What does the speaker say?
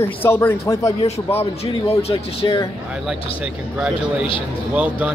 Celebrating 25 years for Bob and Judy, what would you like to share? I'd like to say congratulations. Well done.